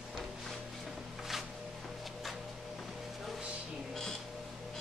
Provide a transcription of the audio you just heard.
No cheating.